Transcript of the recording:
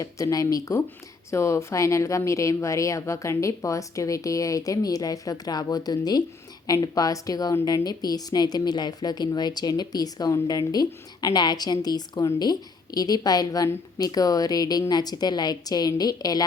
చెప్తున్నాయి మీకు. సో ఫైనల్గా మీరేం వరీ అవ్వకండి, పాజిటివిటీ అయితే మీ లైఫ్లోకి రాబోతుంది. అండ్ పాజిటివ్గా ఉండండి, పీస్ని అయితే మీ లైఫ్లోకి ఇన్వైట్ చేయండి, పీస్గా ఉండండి అండ్ యాక్షన్ తీసుకోండి. ఇది పైల్ 1. మీకు రీడింగ్ నచ్చితే లైక్ చేయండి. ఎలా